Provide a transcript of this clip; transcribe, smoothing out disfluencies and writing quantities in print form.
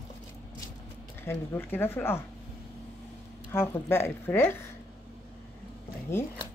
خلي دول كده في القعر. هاخد بقى الفراخ اهي.